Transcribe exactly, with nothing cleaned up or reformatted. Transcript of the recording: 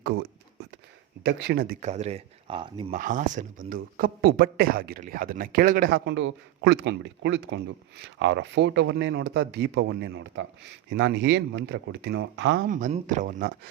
ದಿಕ್ಕು ದಕ್ಷಿಣ ದಿಕ್ಕಾದರೆ ಆ ನಿಮ್ಮ ಹಾಸನ ಬಂದು ಕಪ್ಪು ಬಟ್ಟೆ ಆಗಿರಲಿ, ಅದನ್ನು ಕೆಳಗಡೆ ಹಾಕ್ಕೊಂಡು ಕುಳಿತುಕೊಂಡ್ಬಿಡಿ. ಕುಳಿತುಕೊಂಡು ಅವರ ಫೋಟೋವನ್ನೇ ನೋಡ್ತಾ, ದೀಪವನ್ನೇ ನೋಡ್ತಾ, ನಾನು ಏನು ಮಂತ್ರ ಕೊಡ್ತೀನೋ ಆ ಮಂತ್ರವನ್ನು.